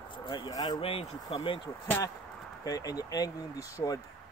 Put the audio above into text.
All right, you're out of range, you come in to attack, okay, and you're angling the sword.